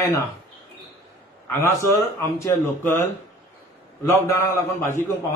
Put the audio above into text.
ना. हांगासर आमचे लोकल लॉकडावनाक लागून भाजी विकूंक.